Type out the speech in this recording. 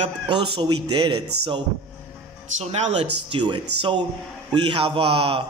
Yep, also we did it. So now let's do it. So we have a.